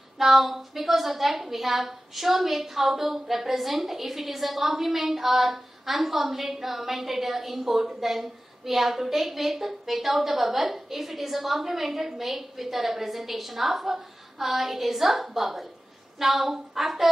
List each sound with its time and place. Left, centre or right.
0.2 s a woman's voice: centre